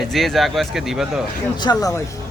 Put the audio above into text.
যে যা আজকে দিবা তো? ইনশাল্লাহ ভাই।